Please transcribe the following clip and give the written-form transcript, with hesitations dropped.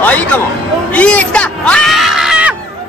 あ、いいかも。いい、来た。あー。